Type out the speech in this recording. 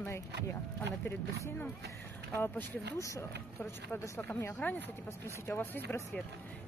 Я, она перед бассейном. Пошли в душ. Короче, подошла ко мне охранница, типа, спросить, а у вас есть браслет?